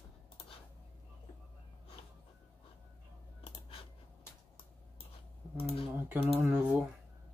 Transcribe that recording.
Un nouveau.